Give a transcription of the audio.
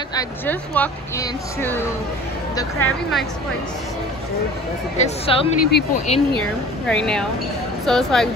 I just walked into the Crabby Mike's place. There's so many people in here right now. So it's like